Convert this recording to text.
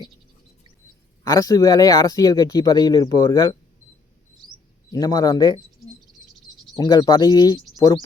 அரசு வேலை, அரசியல் கட்சி பதவியில் இருப்பவர்கள் இந்த மாதம் வந்து உங்கள் பதவி பொறுப்பு.